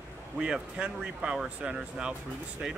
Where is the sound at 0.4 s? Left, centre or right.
Centre.